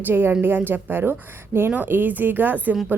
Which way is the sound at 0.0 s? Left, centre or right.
Right.